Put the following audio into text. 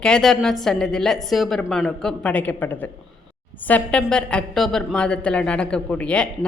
கேதார்நாத் சன்னதியில் சிவபெருமானுக்கும் படைக்கப்படுது. September October மாதத்தில் நடக்கக்கூடிய.